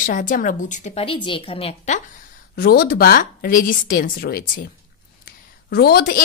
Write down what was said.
সাহায্যে আমরা বুঝতে পারি যে এখানে একটা রোধ বা রেজিস্ট্যান্স রয়েছে। রোধ।